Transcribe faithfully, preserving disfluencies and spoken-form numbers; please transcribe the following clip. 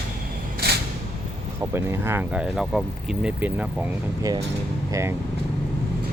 เข้าไปในห้างก็ไอ้เราก็กินไม่เป็นนะของแพงๆนี่มันแพง